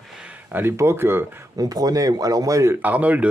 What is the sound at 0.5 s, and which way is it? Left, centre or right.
Speech, right.